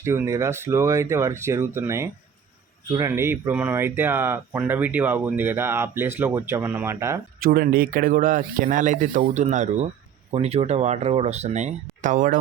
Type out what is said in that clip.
ఉంది కదా, స్లోగా అయితే వర్క్స్ జరుగుతున్నాయి. చూడండి, ఇప్పుడు మనం అయితే ఆ కొండవీటి వాగు ఉంది కదా, ఆ ప్లేస్లోకి వచ్చామన్నమాట. చూడండి, ఇక్కడ కూడా కెనాల్ అయితే తవ్వుతున్నారు. కొన్ని చోట వాటర్ కూడా వస్తున్నాయి. తవ్వడం.